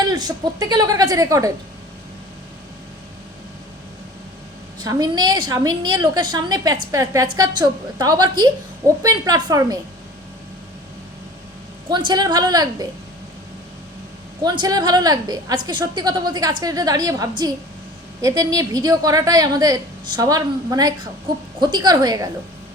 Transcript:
প্রত্যেকের লোকের কাছে রেকর্ডেড। স্বামীর নিয়ে লোকের সামনে প্যাচকাচ্ছ, তাও আবার কি ওপেন প্ল্যাটফর্মে। কোন ছেলের ভালো লাগবে? কোন ছেলের ভালো লাগবে? আজকে সত্যি কথা বলতে আজকে এটা দাঁড়িয়ে ভাবছি, এদের নিয়ে ভিডিও করাটাই আমাদের সবার মানে খুব ক্ষতিকর হয়ে গেল।